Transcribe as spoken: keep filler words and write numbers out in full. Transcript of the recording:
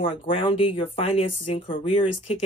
More grounded. Your finances and career is kicking.